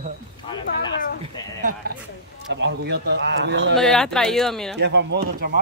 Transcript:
Estamos orgullosos. Lo hubieras traído, mira. Y es famoso, chamaco.